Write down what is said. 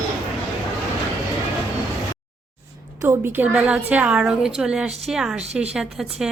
তো বিকেলবেলা হচ্ছে আড়ংয়ে চলে আসছি, আর সেই সাথে হচ্ছে।